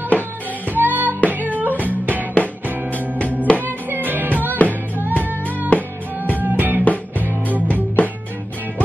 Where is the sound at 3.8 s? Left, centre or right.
Right.